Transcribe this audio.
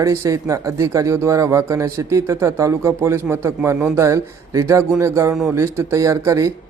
સહિતના અધિકારીઓ દ્વારા વાંકાનેર સિટી તથા તાલુકા પોલીસ મથકમાં નોંધાયેલ રીઢા ગુનેગારોનું લિસ્ટ તૈયાર કરી.